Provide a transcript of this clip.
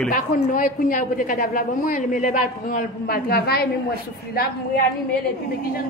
Pa konn non, e kounya yo pote kadav la ban mwen, men lè m al pran l pou m al travay, men m wè souf li la, pou m reyanime l, epi men kijan.